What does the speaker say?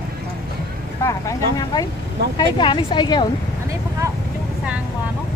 បាទ បងចង់ញ៉ាំអីបងហើយគេអានេះស្អីគេអូន? អានេះប្រហុកជូរសាងមកនោះ។